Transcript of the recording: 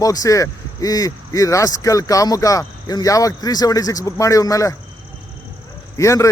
ಬೋಗ್ಸಿ ಈ ರಾಸ್ಕಲ್ ಕಾಮುಕ ಇವ್ನು ಯಾವಾಗ 376 ಬುಕ್ ಮಾಡಿ ಇವನ್ ಮೇಲೆ. ಏನ್ರಿ?